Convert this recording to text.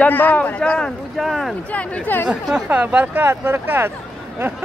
Hujan, Ba, hujan, hujan. Hujan, hujan. Berkat, berkat.